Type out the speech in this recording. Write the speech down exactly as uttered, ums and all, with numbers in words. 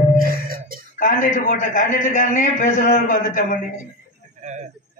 Contract போட்ட கான்ட்ராக்டுக்காரனே பேசுறவருக்கு வந்துட்டேன் மணி.